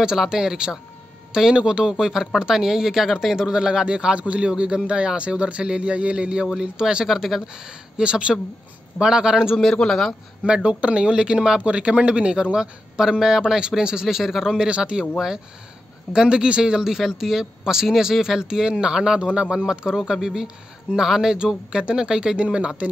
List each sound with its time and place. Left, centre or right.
0.3 s speech: centre
6.4 s speech: centre
7.1 s speech: centre
7.6 s speech: right
9.6 s speech: centre
10.4 s speech: right
14.0 s speech: centre
14.6 s speech: right
16.1 s speech: centre
19.4 s speech: centre
19.7 s speech: right
20.0 s speech: centre
21.8 s speech: centre